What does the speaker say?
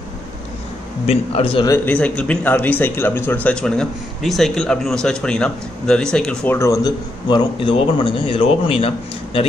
பின் அப்படின்னு சொல்லிட்டு ரீசைக்கிள் பின் R recycle அப்படின்னு சொல்லிட்டு சர்ச் பண்ணுங்கள். ரீசைக்கிள் அப்படின்னு ஒன்று சர்ச் பண்ணிங்கன்னா இந்த ரீசைக்கிள் ஃபோல்டர் வந்து வரும். இதை ஓப்பன் பண்ணுங்கள். இதில் ஓப்பன் பண்ணிங்கன்னா நிறைய